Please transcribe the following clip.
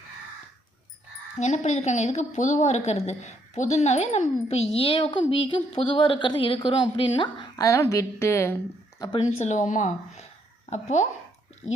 என்ன பண்ணியிருக்காங்க? இதுக்கு பொதுவாக இருக்கிறது, பொதுனாவே நம்ம இப்போ ஏவுக்கும் பிக்கும் பொதுவாக இருக்கிறது இருக்கிறோம் அப்படின்னா அதனால் வெட்டு அப்படின்னு சொல்லுவோமா? அப்போது.